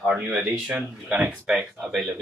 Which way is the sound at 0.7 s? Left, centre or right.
Centre.